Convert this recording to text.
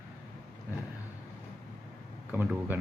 ก็มาดูกัน